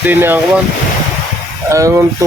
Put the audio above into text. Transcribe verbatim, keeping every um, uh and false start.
Din ang kwan. Ang.